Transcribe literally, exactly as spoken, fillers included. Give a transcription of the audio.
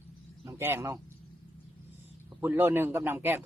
น้ำแกงเนาะ ข้าวปุ้นโลหนึ่งกับน้ำแกง